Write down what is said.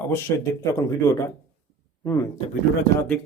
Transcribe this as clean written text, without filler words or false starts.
অবশ্যই দেখতে থাকুন ভিডিওটা। তো ভিডিওটা যারা।